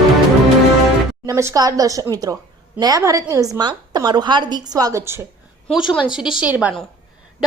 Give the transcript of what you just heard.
નમસ્કાર દર્શક મિત્રો, નયા ભારત ન્યૂઝમાં તમારું હાર્દિક સ્વાગત છે. હું છું મનસુરી શેરબાનો.